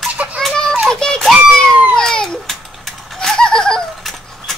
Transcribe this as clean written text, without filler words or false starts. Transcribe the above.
Oh no, I can't get you one. No.